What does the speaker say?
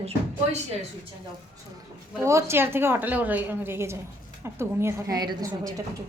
ওই চেয়ারে শুইছে, যাও। ও চেয়ার থেকে হটালে ও রেগে যায়, একটু ঘুমিয়ে থাকে। হ্যাঁ, এটাতে শুইছে। এটাতে।